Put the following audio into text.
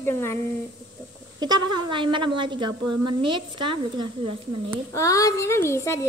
Dengan itu. Kita pasang timer mulai 30 menit, sekarang sudah tinggal 11 menit. Oh, ternyata bisa.